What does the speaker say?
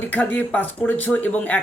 পরীক্ষা দিয়ে পাস করেছো এবং